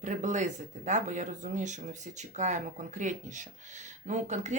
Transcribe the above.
Приблизити, да? Бо я розумію, що ми всі чекаємо конкретніше. Ну, конкретно.